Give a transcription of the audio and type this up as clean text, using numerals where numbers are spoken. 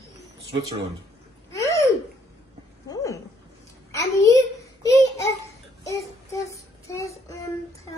Switzerland. And you is this.